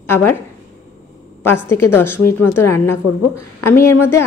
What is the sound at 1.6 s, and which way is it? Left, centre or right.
A woman's voice, centre.